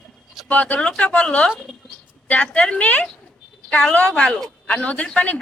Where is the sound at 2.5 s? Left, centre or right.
Left.